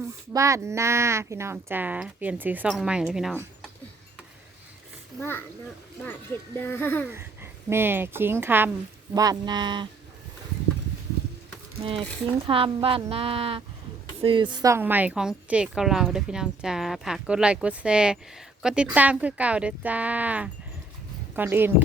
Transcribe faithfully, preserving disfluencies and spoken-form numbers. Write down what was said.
บ้านนาพี่น้องจ้าเปลี่ยนสีซ่องใหม่เลยพี่น้อง บ้านนะบ้านเห็ดนา แม่คิงคำบ้านนา แม่คิงคำบ้านนา ซื้อซ่องใหม่ของเจเกาเหลาเด้อพี่น้องจ้าผักกดไลค์กดแชร์กดติดตามคือเก่าเด้อจ้า ก่อนอื่น